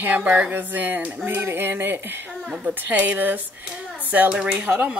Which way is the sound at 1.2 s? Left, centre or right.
Right.